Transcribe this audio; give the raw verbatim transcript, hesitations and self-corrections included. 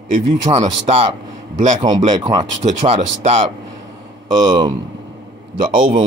If you trying to stop black on black crime, to try to stop um, the over.